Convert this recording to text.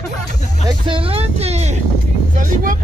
¡Excelente! Salí guapo.